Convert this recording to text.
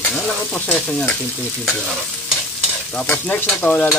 Yan lang ang proseso niya, simple-simple lang. Tapos next na to,